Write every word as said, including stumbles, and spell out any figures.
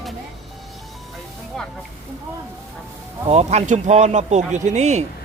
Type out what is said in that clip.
ไอ้ชุมพรครับ อ๋อพันธุ์ชุมพรมาปลูกอยู่ที่นี่